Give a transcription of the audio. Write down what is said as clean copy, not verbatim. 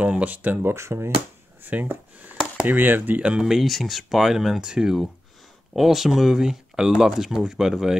One was $10 for me, I think. Here we have The Amazing Spider-Man 2. Awesome movie. I love this movie, by the way.